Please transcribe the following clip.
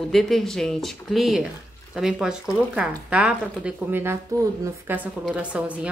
O detergente Clear também pode colocar, tá? Pra poder combinar tudo, não ficar essa coloraçãozinha.